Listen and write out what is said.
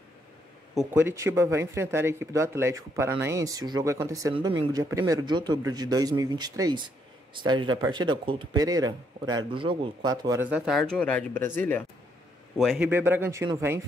O Coritiba vai enfrentar a equipe do Atlético Paranaense. O jogo vai acontecer no domingo, dia 1º de outubro de 2023. Estádio da partida, Couto Pereira. Horário do jogo, 4 horas da tarde, horário de Brasília. O RB Bragantino vai